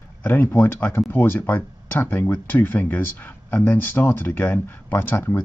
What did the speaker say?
At any point I can pause it by tapping with two fingers and then start it again by tapping with